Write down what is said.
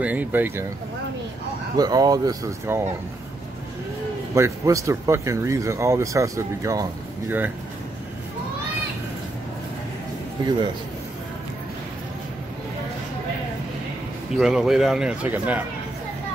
Any bacon. Look, all this is gone. Like, what's the fucking reason all this has to be gone? Okay? Look at this. You rather lay down there and take a nap.